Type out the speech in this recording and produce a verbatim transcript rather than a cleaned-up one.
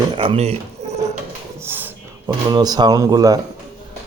আমি অন্যান্য সাউন্ডগুলা।